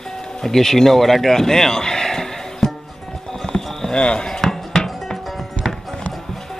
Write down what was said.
I guess you know what I got now. Yeah.